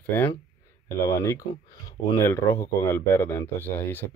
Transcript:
Vean, el abanico une el rojo con el verde, entonces ahí se